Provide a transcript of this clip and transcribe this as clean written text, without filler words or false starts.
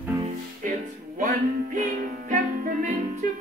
It's one pink peppermint, two